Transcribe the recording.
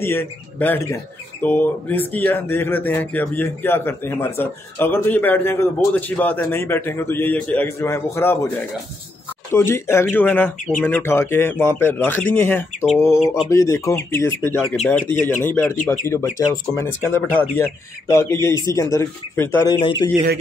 दिए बैठ जाएं। तो रिस्क ही है, देख लेते हैं कि अब ये क्या करते हैं हमारे साथ। अगर तो ये बैठ जाएंगे तो बहुत अच्छी बात है, नहीं बैठेंगे तो यही है कि एग्स जो है वो ख़राब हो जाएगा। तो जी एग जो है ना वो मैंने उठा के वहाँ पे रख दिए हैं। तो अब ये देखो कि ये इस पर जाके बैठती है या नहीं बैठती। बाकी जो बच्चा है उसको मैंने इसके अंदर बैठा दिया है ताकि ये इसी के अंदर फिरता रहे, नहीं तो ये है।